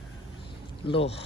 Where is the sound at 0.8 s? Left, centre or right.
Centre.